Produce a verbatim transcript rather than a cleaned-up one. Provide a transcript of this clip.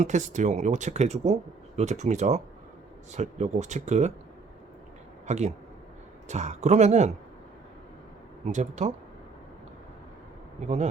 테스트용 요거 체크해주고 요 제품이죠. 설- 요거 체크 확인. 자, 그러면은 이제부터 이거는.